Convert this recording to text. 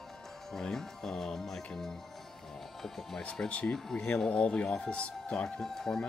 Right? I can open up my spreadsheet. We handle all the Office document formats.